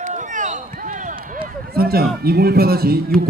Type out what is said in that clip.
상장 2018-6.